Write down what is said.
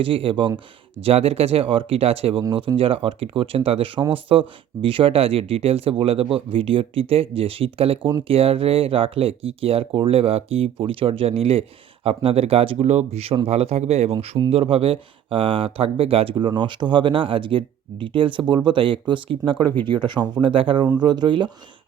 এবং যাদের কাছে অর্কিড আছে এবং নতুন যারা অর্কিড করছেন তাদের সমস্ত বিষয়টা আজকে ডিটেলসে বলে দেবো ভিডিওটিতে, যে শীতকালে কোন কেয়ারে রাখলে, কি কেয়ার করলে বা কি পরিচর্যা নিলে আপনাদের গাছগুলো ভীষণ ভালো থাকবে এবং সুন্দরভাবে থাকবে, গাছগুলো নষ্ট হবে না। আজকে ডিটেলসে বলবো, তাই একটু স্কিপ না করে ভিডিওটা সম্পূর্ণ দেখার অনুরোধ রইল।